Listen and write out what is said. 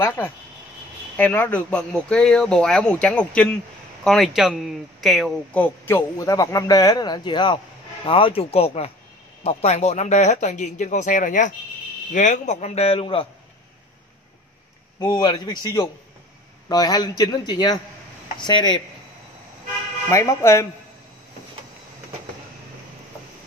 Bác nè, em nó được bận một cái bộ áo màu trắng ngọc trinh. Con này trần kèo cột trụ người ta bọc 5D hết rồi nè anh chị thấy không? Đó, trụ cột nè, bọc toàn bộ 5D hết toàn diện trên con xe rồi nhá. Ghế cũng bọc 5D luôn rồi. Mua về là chỉ việc sử dụng. Đời 209 anh chị nha. Xe đẹp, máy móc êm.